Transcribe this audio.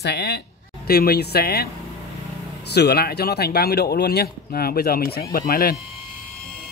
Mình sẽ sửa lại cho nó thành 30 độ luôn nhé. Bây giờ mình sẽ bật máy lên.